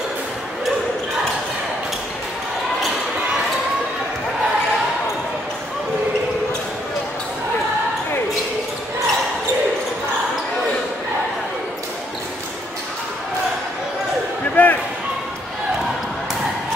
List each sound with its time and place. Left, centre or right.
14.5 s basketball bounce: left